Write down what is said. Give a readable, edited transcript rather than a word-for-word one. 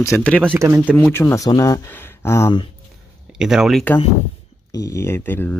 Centré básicamente mucho en la zona hidráulica y del